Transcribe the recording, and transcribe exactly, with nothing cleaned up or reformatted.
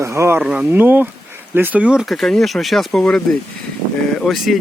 Гарна, но листовертка, звісно, зараз повредить. Осінь.